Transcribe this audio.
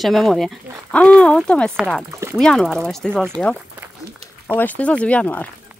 Memorije. A, o tome se radi. U januar ovaj što izlazi, jel? Ovaj što izlazi u januar.